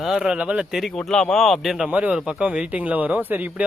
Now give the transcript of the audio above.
வேற லெவலில் தெறிக்க விடலாமா அப்படின்ற மாதிரி ஒரு பக்கம் வெயிட்டிங்கில் வரும். சரி, இப்படி.